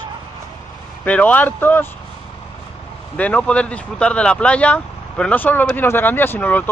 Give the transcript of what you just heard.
Pero hartos de no poder disfrutar de la playa. Pero no solo los vecinos de Gandía, sino